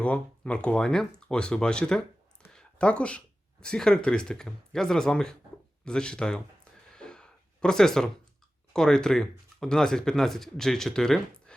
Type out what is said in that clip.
Його маркування. Ось ви бачите. Також всі характеристики. Я зараз вам їх зачитаю. Процесор Core i3 1115G4.